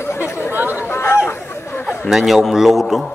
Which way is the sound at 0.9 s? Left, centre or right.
Left.